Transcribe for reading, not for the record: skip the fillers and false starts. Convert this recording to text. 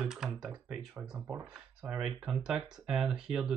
The contact page, for example. So I write contact, and here the